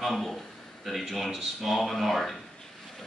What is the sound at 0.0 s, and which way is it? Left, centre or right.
A man's voice, centre.